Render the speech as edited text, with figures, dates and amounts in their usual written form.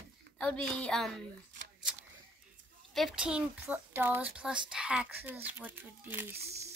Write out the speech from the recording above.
That would be $15 plus taxes, which would be.